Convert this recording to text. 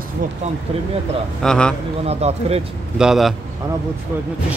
Вот там 3 метра. Ага. Его надо открыть. Да. Она будет стоить, ну,